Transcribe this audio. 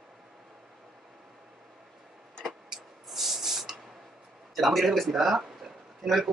이제 마무리를 해보겠습니다. 자, 핀을.